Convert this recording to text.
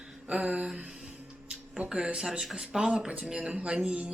Поки Сарочка спала, потім я не могла ні її,